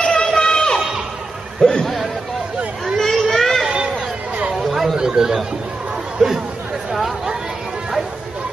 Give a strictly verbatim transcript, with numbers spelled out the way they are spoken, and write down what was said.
はい。女の子行こうか。はい。